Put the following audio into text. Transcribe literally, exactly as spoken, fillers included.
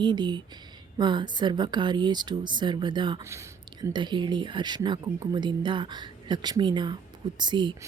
ದೇವ ಸರ್ವಕಾರ್ಯೇಷು ಸರ್ವದಾ ಅಂತ ಹೇಳಿ ಅರ್ಶಿನ ಕುಂಕುಮದಿಂದ ಲಕ್ಷ್ಮೀನ ಪೂಜಿಸಿ.